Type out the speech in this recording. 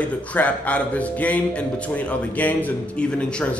The crap out of his game in between other games and even in transition.